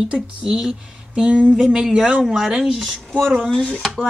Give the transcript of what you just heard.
Aqui tem vermelhão, laranja escuro, laranja.